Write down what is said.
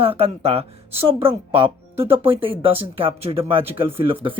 Kanta, sobrang pop to the point that it doesn't capture the magical feel of the